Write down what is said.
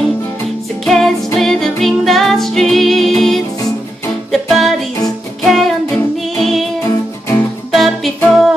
So cares slithering the streets, the bodies decay underneath. But before